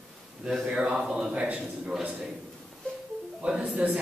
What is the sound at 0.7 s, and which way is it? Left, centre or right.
A man's voice, centre.